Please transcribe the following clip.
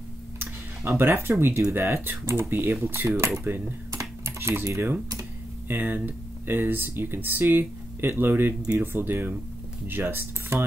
But after we do that, we'll be able to open GZDoom, and as you can see, it loaded Beautiful Doom just fine.